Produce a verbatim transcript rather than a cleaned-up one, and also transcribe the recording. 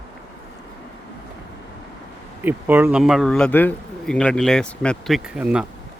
ഇപ്പോൾ നമ്മളുള്ളത് ഇംഗ്ലണ്ടിലെ സ്മെത്വിക് എന്ന.